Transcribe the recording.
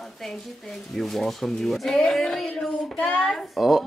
Thank you, thank you. You're welcome. You are. Jerry Lucas. Oh.